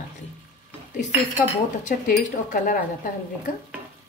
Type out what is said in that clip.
तो इससे इसका बहुत अच्छा टेस्ट और कलर आ जाता है हलवे का।